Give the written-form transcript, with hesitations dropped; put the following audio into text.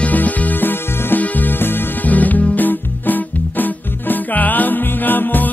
Caminamos.